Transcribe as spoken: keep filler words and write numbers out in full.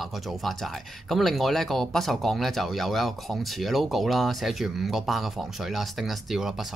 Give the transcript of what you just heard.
個做法就係，咁另外咧個不鏽鋼咧就有一個抗磁嘅 logo 啦，寫住五個巴嘅防水啦，stainless steel 啦，不鏽。